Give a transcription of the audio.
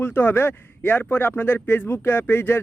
খুলতে হবে। এরপরে আপনাদের ফেসবুক পেজের।